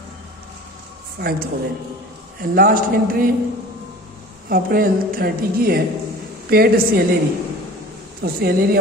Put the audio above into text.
5,000। And last entry April 30 की है, paid salary. तो सैलरी।